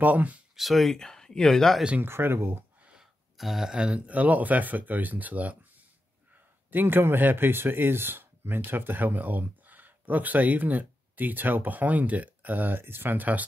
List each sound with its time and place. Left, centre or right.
0.0 s speech: right
0.6 s speech: centre
0.9 s speech: centre
2.0 s speech: right
3.3 s speech: centre
3.7 s speech: right
4.0 s speech: right
6.7 s a man's voice: right